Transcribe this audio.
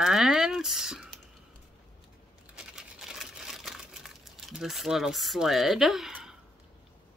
And this little sled.